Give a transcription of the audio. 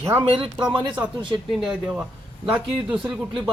ह्या मेरिटप्रमाणेच अतुल शेटनी न्याय द्यावा, ना की दुसरी कुठली.